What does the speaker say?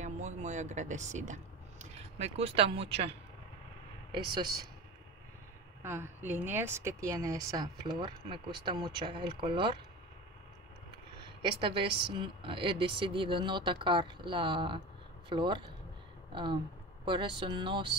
Muy, muy agradecida. Me gusta mucho esos líneas que tiene esa flor. Me gusta mucho el color. Esta vez he decidido no tocar la flor, por eso no.